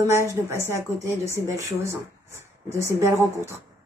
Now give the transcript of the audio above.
Dommage de passer à côté de ces belles choses, de ces belles rencontres.